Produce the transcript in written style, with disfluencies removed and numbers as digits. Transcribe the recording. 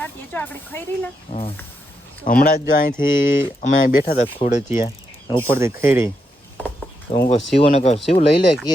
જો આપણે ખૈરી લા. હા. હમણાં જ જો અહીંથી અમે અહીં બેઠા હતા ખોડચિયા, ઉપરથી ખેડી, તો હું કહું શિવને કહું, શિવ લઈ લે કે.